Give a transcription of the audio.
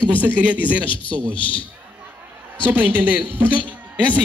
Que você queria dizer às pessoas? Só para entender. Porque é assim.